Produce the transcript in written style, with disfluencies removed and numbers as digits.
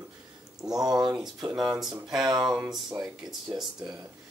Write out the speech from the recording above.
Long, he's putting on some pounds. Like, it's just.